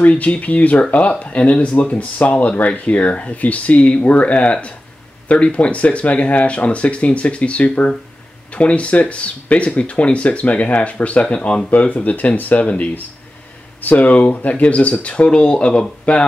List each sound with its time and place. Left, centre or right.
0.0 s speech: left
1.8 s speech: left